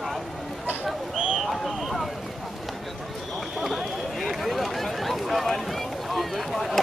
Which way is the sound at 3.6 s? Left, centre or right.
Centre.